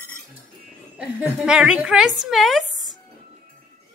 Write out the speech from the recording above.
Merry Christmas.